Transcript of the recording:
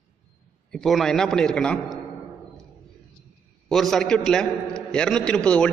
இப்போது நான் என்ன பண்ணியிருக்கேன்னா, ஒரு சர்க்யூட்டில் 230 வோல்ட்.